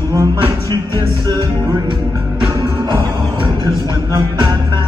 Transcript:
Who am I to disagree? Oh, 'cause when the madman